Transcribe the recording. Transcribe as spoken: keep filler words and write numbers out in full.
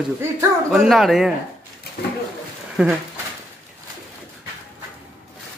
वो नहाड़े हैं।